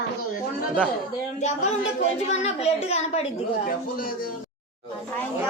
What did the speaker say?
దెబ్బలుంటే కొంచెమన్నా బ్లడ్ కనపడిద్దిగా. ఆయన.